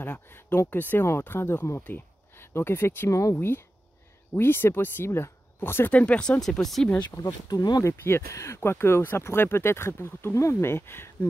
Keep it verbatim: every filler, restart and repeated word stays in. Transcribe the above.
Voilà. Donc c'est en train de remonter. Donc effectivement, oui, oui, c'est possible. Pour certaines personnes, c'est possible, hein, je ne parle pas pour tout le monde. Et puis, quoique ça pourrait peut-être être pour tout le monde, mais...